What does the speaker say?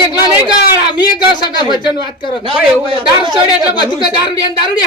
એકલા નહીં ગાળ, અમે ગા શકા ભજન વાત કરો. ના, ના, ભાઈ, દારૂ ચડે એટલે બધું કે દારૂડિયા ને દારૂડિયા.